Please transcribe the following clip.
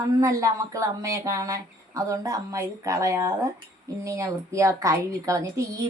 നന്നല്ല മക്കൾ അമ്മയെ കാണാൻ. അതുകൊണ്ട് അമ്മ ഇത് കളയാതെ ഇനി ഞാൻ വൃത്തിയാ കഴുകി കളഞ്ഞിട്ട് ഈ.